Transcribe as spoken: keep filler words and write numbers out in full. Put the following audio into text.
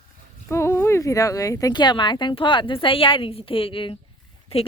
ปุ้ยพี่น้องเอ้ยทั้งเขี้ยวหมากทั้งพ่อทั้งใช้ยายนี่สิถือเอง